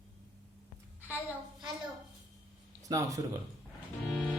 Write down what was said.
Hello, hello. নাও, শুরু করো।